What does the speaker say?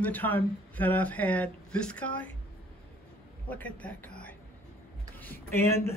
The time that I've had this guy, look at that guy. And